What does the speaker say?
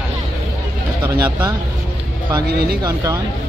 Ya, ternyata pagi ini kawan-kawan.